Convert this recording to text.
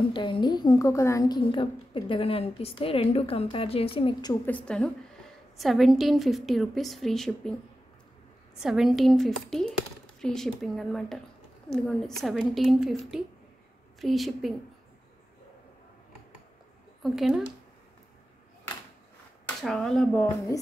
ఉంటాయండి. ఇంకొక దానికి ఇంకా పెద్దగానే అనిపిస్తే రెండు కంపేర్ చేసి మీకు చూపిస్తాను. 1750 rupees free shipping, 1750 free shipping అనమాట. ఇదిగోండి 1750 ఫ్రీ షిప్పింగ్. ఓకేనా, చాలా బాగుంది.